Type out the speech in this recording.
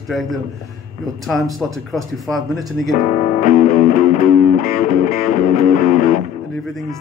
Drag your time slot across to 5 minutes and you get, and everything is